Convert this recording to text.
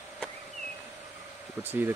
You could see the